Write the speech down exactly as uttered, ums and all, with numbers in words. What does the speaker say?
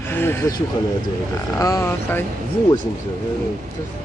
Ну, зачуханная тоже такая. А, хай. восемьдесят. Я говорю,